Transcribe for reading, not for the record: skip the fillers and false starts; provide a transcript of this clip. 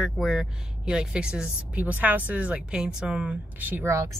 Where he like fixes people's houses, like paints them, sheetrocks.